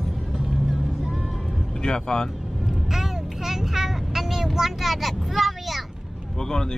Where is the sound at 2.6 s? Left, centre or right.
Centre.